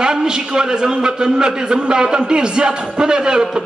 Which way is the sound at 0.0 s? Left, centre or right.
Right.